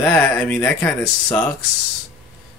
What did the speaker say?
That, I mean, that kind of sucks.